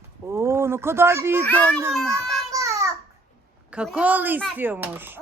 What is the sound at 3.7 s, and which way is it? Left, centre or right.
Speech, centre.